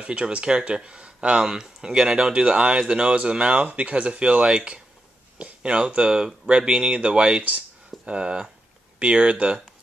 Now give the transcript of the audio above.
Feature of his character. Again, I don't do the eyes, the nose, or the mouth because I feel like, you know, the red beanie, the white beard, the